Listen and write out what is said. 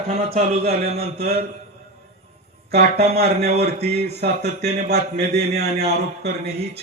कारखाना चालू झाल्यानंतर काटा मारण्यावरती सातत्याने बातम्या देणे आणि आरोप करणे ही.